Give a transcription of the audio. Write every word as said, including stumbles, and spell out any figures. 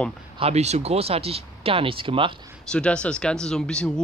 Habe ich so großartig gar nichts gemacht, sodass das Ganze so ein bisschen